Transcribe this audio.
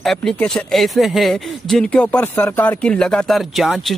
Application ऐसे हैं जिनके ऊपर सरकार की लगातार जांच।